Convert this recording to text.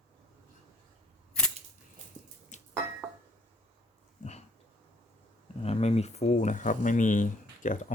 ไม่มีฟู่นะครับ ไม่มีแก๊ส